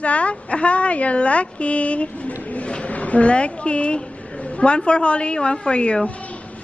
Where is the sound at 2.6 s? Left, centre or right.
Left.